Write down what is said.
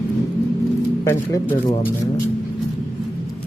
เป็นคลิปโดยรวมนะ